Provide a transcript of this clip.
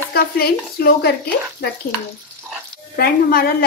इसका flame slow करके रखेंगे। फ्रेंड, हमारा